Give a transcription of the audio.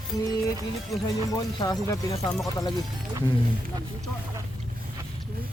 Ni Philip kung saan yung mon, sa sila pinasama ko talaga.